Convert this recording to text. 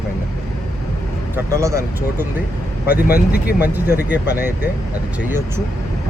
చట్టంలో దానికి చోటు ఉంది. 10 మందికి మంచి జరిగే పని అయితే అది చెయ్యొచ్చు.